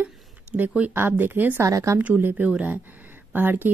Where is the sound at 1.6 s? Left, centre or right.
Right.